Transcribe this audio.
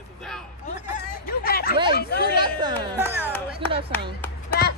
You got Wait, scoot up some. Scoot up some.